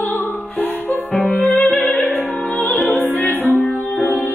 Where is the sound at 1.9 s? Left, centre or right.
Left.